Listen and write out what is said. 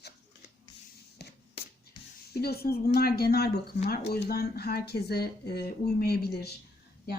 Biliyorsunuz bunlar genel bakımlar. O yüzden herkese uymayabilir.